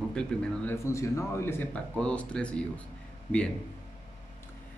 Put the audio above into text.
Que el primero no le funcionó y les empacó dos, tres hijos. Bien.